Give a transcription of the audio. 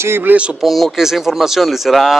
Supongo que esa información le será